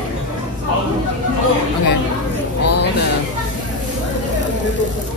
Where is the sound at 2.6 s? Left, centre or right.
Left.